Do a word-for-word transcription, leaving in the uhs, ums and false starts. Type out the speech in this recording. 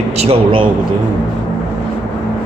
기가 올라오거든.